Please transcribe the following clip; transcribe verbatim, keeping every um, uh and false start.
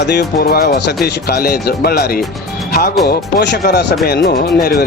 ಪದವಿ ಪೂರ್ವ ವಸತಿ ಕಾಲೇಜ್, ಬಳ್ಳಾರಿ ಹಾಗೂ ಪೋಷಕರ ಸಭೆಯನ್ನು ನೆರವೇರಿಸಿದರು.